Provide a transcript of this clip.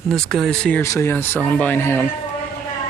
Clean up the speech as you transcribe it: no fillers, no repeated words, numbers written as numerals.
And this guy's here, so yeah, so I'm buying him.